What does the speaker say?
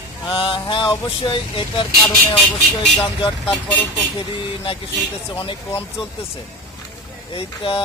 হ্যাঁ, অবশ্যই এটার কারণে অবশ্যই যানজট, তারপরেও তো ফেরি নাকি শুনতেছে অনেক কম চলতেছে। এইটা।